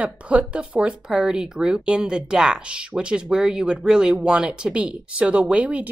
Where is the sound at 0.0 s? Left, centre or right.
Right.